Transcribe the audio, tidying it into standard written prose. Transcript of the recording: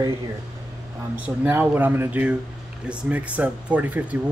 Here. So now what I'm going to do is mix up 4051.